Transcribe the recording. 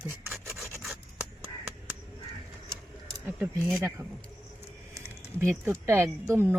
একটা ভেঙে দেখাবো, ভেতরটা একদম।